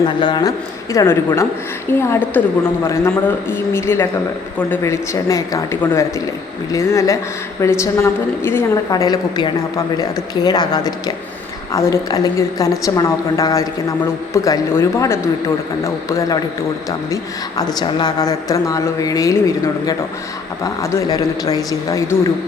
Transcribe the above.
നല്ലതാണ്. ഇതാണൊരു ഗുണം. ഇനി അടുത്തൊരു ഗുണമെന്ന് പറയുന്നത്, നമ്മൾ ഈ മില്ലിലൊക്കെ കൊണ്ട് വെളിച്ചെണ്ണയൊക്കെ ആട്ടിക്കൊണ്ട് വരത്തില്ലേ, മില്ലിൽ നിന്ന് നല്ല വെളിച്ചെണ്ണ നമ്മൾ ഇത് ഞങ്ങളുടെ കടയിലെ കുപ്പിയാണ്. അപ്പം അത് കേടാകാതിരിക്കാൻ, അതൊരു അല്ലെങ്കിൽ ഒരു കനച്ച മണമൊക്കെ ഉണ്ടാകാതിരിക്കാൻ നമ്മൾ ഉപ്പ് കല്ല് ഒരുപാടൊന്നും ഇട്ട് കൊടുക്കണ്ട, ഉപ്പ് കല്ല് അവിടെ ഇട്ട് കൊടുത്താൽ മതി. അത് ചള്ളാകാതെ എത്ര നാൾ വേണേലും ഇരുന്നോളും കേട്ടോ. അപ്പോൾ അതും എല്ലാവരും ഒന്ന് ട്രൈ ചെയ്യുക. ഇതും ഒരു.